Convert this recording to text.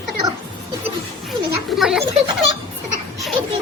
시즌이 몇이야? 몰라.